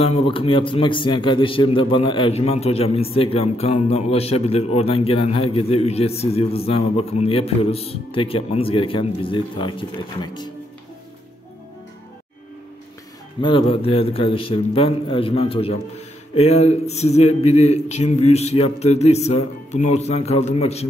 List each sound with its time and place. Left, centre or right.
0.0 s a man's voice: left
13.4 s a man's voice: left